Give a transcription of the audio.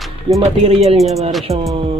Yung material niya para siyang